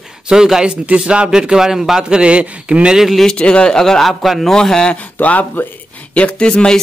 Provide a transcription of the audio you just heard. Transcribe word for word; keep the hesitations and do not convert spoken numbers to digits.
So guys, तीसरा update के बारे में बात करें कि मेरिट लिस्ट अगर, अगर आपका नो है तो आप इकतीस मई।